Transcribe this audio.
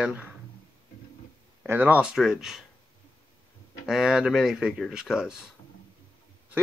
And an ostrich. And a minifigure, just cuz. So